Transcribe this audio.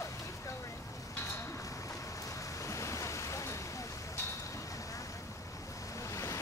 Please go.